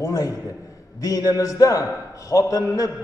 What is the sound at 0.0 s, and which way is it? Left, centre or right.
A man's voice, left.